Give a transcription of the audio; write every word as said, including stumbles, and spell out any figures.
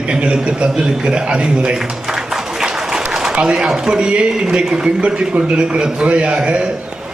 எங்களுக்கு தந்திருக்கிற அறிவுரை, அதை அப்படியே இன்றைக்கு பின்பற்றி கொண்டிருக்கிற துறையாக.